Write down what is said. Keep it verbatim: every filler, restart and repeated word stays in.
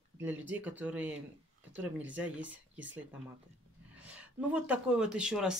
Для людей, которые, которым нельзя есть кислые томаты. Ну вот такой вот еще раз.